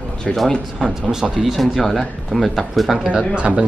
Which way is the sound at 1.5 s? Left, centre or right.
Centre.